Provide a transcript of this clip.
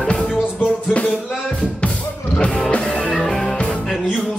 You was born for good luck, and you.